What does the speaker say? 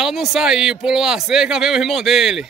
Não saiu, pulou a cerca, vem o irmão dele.